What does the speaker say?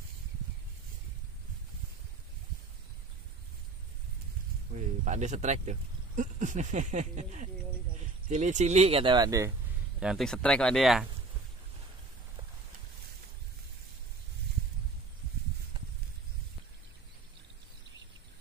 Wih, Pak De strike tuh. Cili-cili kata Pak De. Yang penting strike Pak De ya.